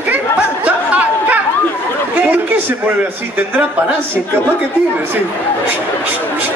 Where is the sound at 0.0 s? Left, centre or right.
Right.